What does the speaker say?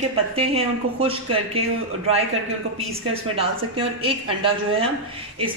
के पत्ते हैं उनको खुश्क करके, ड्राई करके उनको पीस कर इसमें डाल सकते हैं और एक अंडा जो है हम इस।